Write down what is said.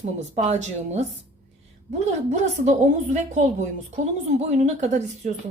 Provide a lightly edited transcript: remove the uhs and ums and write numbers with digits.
Bağcığımız. Burası da omuz ve kol boyumuz. Kolumuzun boyunu ne kadar istiyorsanız.